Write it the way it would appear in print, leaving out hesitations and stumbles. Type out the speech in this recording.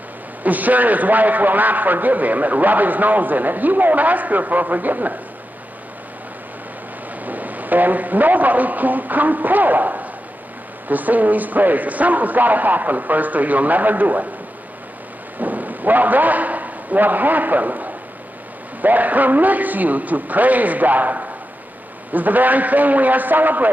is sure his wife will not forgive him and rub his nose in it, he won't ask her for forgiveness. And nobody can compel us to sing these praises. Something's got to happen first or you'll never do it. Well, that what happened that permits you to praise God is the very thing we are celebrating.